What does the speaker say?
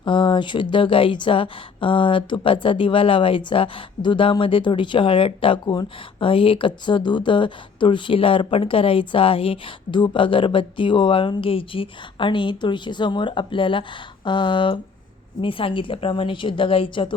शुद्ध गाईचा तुपाचा दिवा लावायचा. दुधामध्ये थोडीशी हळद टाकून हे कच्चं दूध तुळशीला अर्पण करायचं आहे. धूप अगरबत्ती ओवाळून घ्यायची आणि तुळशीसमोर आपल्याला मी सांगितल्याप्रमाणे शुद्ध गाईच्या.